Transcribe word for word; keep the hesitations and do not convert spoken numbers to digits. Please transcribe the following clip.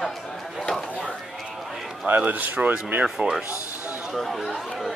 Lila destroys Mirror Force.